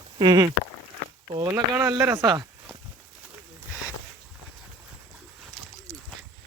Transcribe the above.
പോകുന്ന കാണാൻ നല്ല രസാ.